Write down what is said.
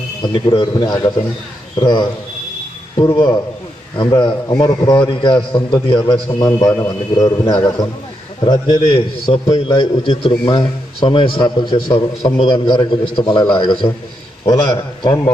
भन्ने कुराहरू पनि आएका छन् र पूर्व हाम्रा अमर प्रहरीका सन्ततिहरूलाई सम्मान भएन भन्ने कुराहरू पनि आएका छन्। राज्यले सबैलाई उचित रूपमा समय सापेक्ष सम्बोधन गरेको जस्तो मलाई लागेको छ। होला कम।